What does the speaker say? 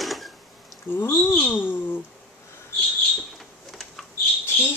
Ooh.